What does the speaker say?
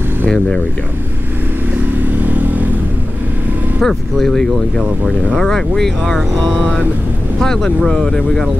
And there we go. Perfectly legal in California. All right, we are on Highland Road, and we got a